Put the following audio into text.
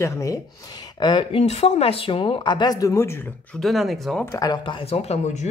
Une formation à base de modules. Je vous donne un exemple. Alors par exemple, un module.